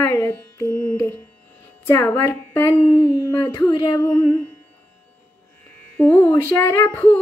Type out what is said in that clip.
പഴത്തിന്റെ ചവർപ്പൻ മധുരവും ഊഷരഭൂ.